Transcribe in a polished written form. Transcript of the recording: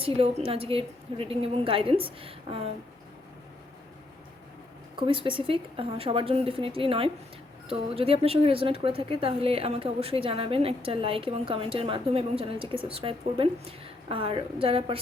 ছিল আজকের রিডিং এবং গাইডেন্স। খুবই স্পেসিফিক, সবার জন্য ডেফিনেটলি নয়। তো যদি আপনার সঙ্গে রেজোনেট করে থাকে, তাহলে আমাকে অবশ্যই জানাবেন একটা লাইক এবং কমেন্টের মাধ্যমে এবং চ্যানেলটিকে সাবস্ক্রাইব করবেন। আর যারা